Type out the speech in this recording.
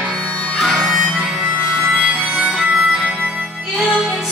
You can.